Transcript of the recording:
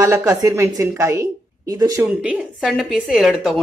4 ಹಸಿರು ಮೆಣಸಿನಕಾಯಿ, ಇದು ಶುಂಠಿ ಸಣ್ಣ ಪೀಸ್ 2 ತಗೊಂಡು.